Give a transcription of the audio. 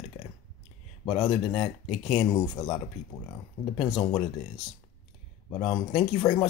But other than that, it can move a lot of people though. It depends on what it is. But thank you very much.